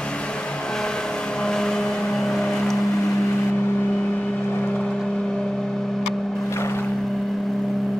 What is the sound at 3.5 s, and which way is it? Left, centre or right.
Vehicle, left.